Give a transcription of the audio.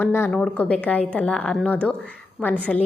ನೋಡ್ಕೋಬೇಕಾಯ್ತಲ್ಲ ಅನ್ನೋದು ಮನಸ್ಸಲ್ಲಿ.